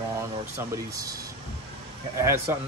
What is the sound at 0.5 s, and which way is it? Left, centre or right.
Speech, centre.